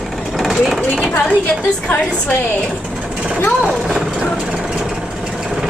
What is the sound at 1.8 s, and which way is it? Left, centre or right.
Speech, left.